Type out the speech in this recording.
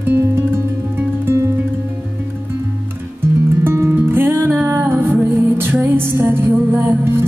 In every trace that you left.